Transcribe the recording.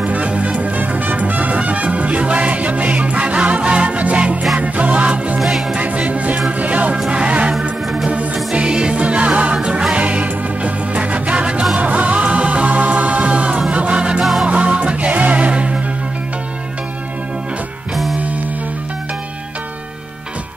You wear your big hat, I wear my check cap, go off the swing that's into the old track. The season of the rain, and I gotta go home. I wanna go home again.